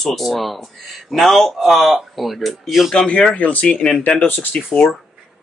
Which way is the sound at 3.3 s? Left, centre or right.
Left.